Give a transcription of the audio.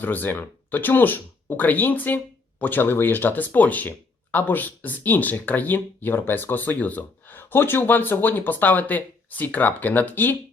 Друзі, то чому ж українці почали виїжджати з Польщі або ж з інших країн Європейського Союзу? Хочу вам сьогодні поставити всі крапки над «і».